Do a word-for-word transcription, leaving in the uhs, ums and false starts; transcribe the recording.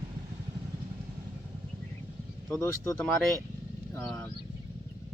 તો દોસ્તો, તમારે.